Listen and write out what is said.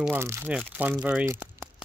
One, yeah, one very.